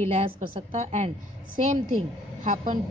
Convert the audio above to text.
Reliance कर सकता है। And same thing happen.